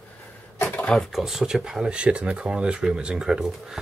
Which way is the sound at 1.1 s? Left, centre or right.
Centre.